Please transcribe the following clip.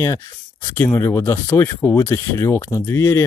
Скинули водосточку, вытащили окна, двери.